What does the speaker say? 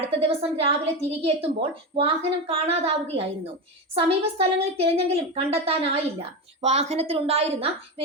അടുത്ത ദിവസം രാവിലെ തിരികെ എത്തുമ്പോൾ വാഹനം കാണാതാവുകയായിരുന്നു. സമീപ സ്ഥലങ്ങളിൽ തിരഞ്ഞെങ്കിലും കണ്ടെത്താനായില്ല. വാഹനത്തിലുണ്ടായിരുന്ന